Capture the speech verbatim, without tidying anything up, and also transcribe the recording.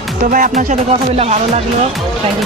তো ভাই, আপনার সাথে কথা বলে ভালো লাগলো, thank you.